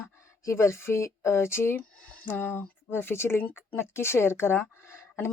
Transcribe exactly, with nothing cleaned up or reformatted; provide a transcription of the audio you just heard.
ही बर्फीची बर्फीची link नक्की share करा. आणि.